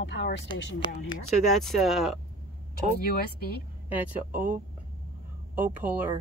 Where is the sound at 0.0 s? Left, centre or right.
Left.